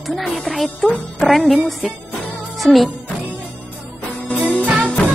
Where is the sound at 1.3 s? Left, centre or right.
Centre.